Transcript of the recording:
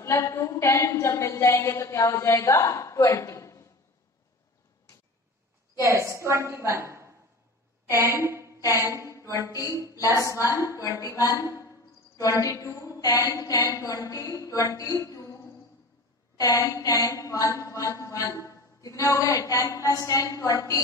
मतलब 2 10 जब मिल जाएंगे तो क्या हो जाएगा? 20। Yes, 21। 10 10 20 plus 1 21, 22 10 10 20, 22 10 10 1 1 1। कितने हो गए? 10 प्लस 10 20।